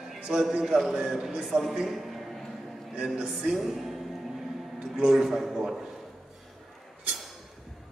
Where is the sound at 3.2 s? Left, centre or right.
Centre.